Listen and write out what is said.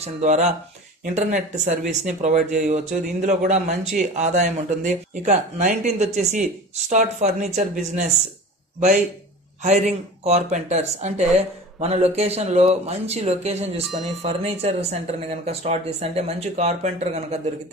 ద్వారా ఇంటర్నెట్ సర్వీస్ని ప్రొవైడ్ చేయవచ్చు. ఇందులో కూడా మంచి ఆదాయం ఉంటుంది. ఇక 19th వచ్చేసి start furniture business by hiring carpenters. అంటే మన లొకేషన్లో మంచి లొకేషన్ చూసుకొని ఫర్నిచర్ సెంటర్ని కనుక స్టార్ట్ చేస్తే, అంటే మంచి కార్పెంటర్ కనుక దొరికితే.